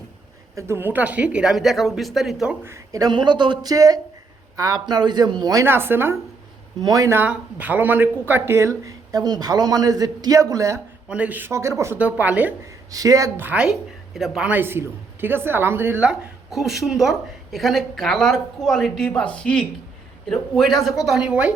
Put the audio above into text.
একদম মোটা শিক। এটা আমি দেখাবো বিস্তারিত। এটা মূলত হচ্ছে আপনার ওই যে ময়না আছে না, ময়না, ভালো মানের কোকাটেল এবং ভালো মানের যে টিয়াগুলা অনেক শখের বশত পালে, সে এক ভাই এটা বানাইছিল, ঠিক আছে। আলহামদুলিল্লাহ খুব সুন্দর। এখানে কালার কোয়ালিটি বা শিক, এটা ওয়েট আছে কত হানি ভাই?